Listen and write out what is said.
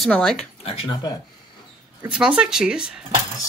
Smell like? Actually, not bad. It smells like cheese.